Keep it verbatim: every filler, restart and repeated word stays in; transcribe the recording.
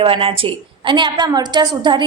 લેવાના છે અને આપણા મરચાં સુધારી.